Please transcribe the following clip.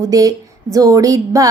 दे. जोडीत.